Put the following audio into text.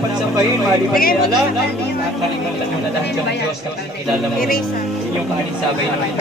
Sambahin, maliban kay Allah, nakalimutan mo na lahat yung Diyos na kinikilala mo. Inyong kaalinsabay naman.